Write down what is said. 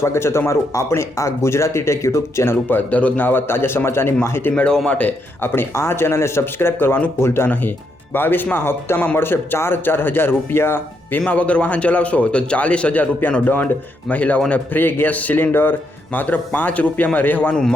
સ્વાગત છે તમારું આપણી આ ગુજરાતી tech YouTube channel ઉપર. દરરોજના આવા તાજા સમાચારની માહિતી મેળવવા માટે આપણી આ ચેનલને સબસ્ક્રાઇબ કરવાનું ભૂલતા નહીં. 22મા હપ્તામાં મળશે 4-4 હજાર રૂપિયા. વીમા વગર વાહન ચલાવશો તો 40,000 રૂપિયાનો દંડ. મહિલાઓને free gas cylinder, માત્ર 5 રૂપિયામાં રહેવાનું.